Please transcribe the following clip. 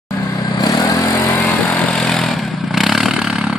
(no speech)